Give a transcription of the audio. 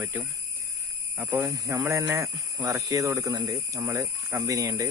പറ്റും. അപ്പോൾ നമ്മൾ തന്നെ വർക്ക് ചെയ്ത് കൊടുക്കുന്നുണ്ട്. നമ്മൾ കമ്പനിയുണ്ട്.